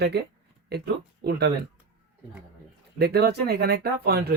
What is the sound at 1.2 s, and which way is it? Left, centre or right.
Speech, right.